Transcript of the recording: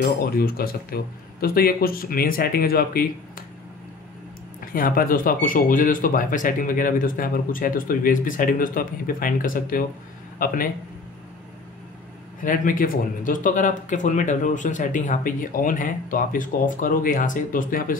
हो और यूज़ कर सकते हो। दोस्तों ये कुछ मेन सेटिंग है जो आपकी यहाँ पर दोस्तों आपको शो हो जाए। दोस्तों वाईफाई सेटिंग वगैरह भी दोस्तों यहाँ पर कुछ है। दोस्तों USB setting दोस्तों आप यहीं पे फाइंड कर सकते हो अपने Redmi के फ़ोन में। दोस्तों अगर आपके फ़ोन में developer option setting यहाँ पे ये ऑन है तो आप इसको ऑफ करोगे यहाँ से। दोस्तों यहाँ पे।